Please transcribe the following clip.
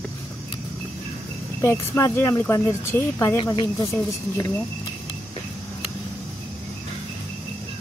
இப்போ எக்ஸ் மாதிரி நம்மளுக்கு வந்துருச்சு. இப்போ அதே மாதிரி இந்த சைடு செஞ்சுருவோம்.